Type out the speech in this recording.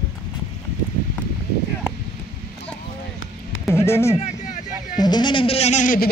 दोनों ने अंदर जाना है।